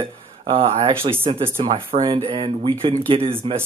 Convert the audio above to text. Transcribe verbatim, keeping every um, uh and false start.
Uh, I actually sent this to my friend and we couldn't get his message.